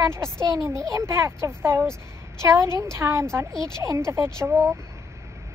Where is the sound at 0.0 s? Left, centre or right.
Right.